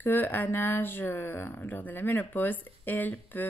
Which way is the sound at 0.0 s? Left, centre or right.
Left.